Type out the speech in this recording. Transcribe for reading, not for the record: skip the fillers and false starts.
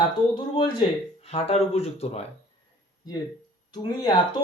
এত দুর্বল যে হাঁটার উপযুক্ত নয়। যে তুমি এত